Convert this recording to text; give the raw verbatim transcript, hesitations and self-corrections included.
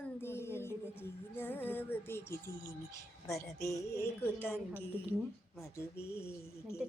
ಜೀನವ ಬಿಗಿದೀನಿ, ಬರಬೇಕು ತಂಗಿ ಮದುವೆಗೆ.